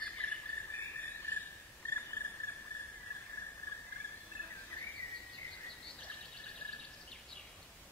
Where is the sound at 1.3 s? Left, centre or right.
Left.